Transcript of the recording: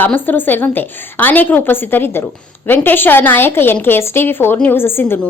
ಗ್ರಾಮಸ್ಥರು ಸೇರಿದಂತೆ ಅನೇಕರು ಉಪಸ್ಥಿತರಿದ್ದರು. Venkatesh Nayak, NKS TV 4 news, Sindhanur.